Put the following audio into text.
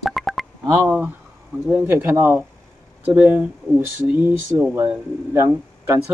然后我们这边可以看到，这边51是我们量感测。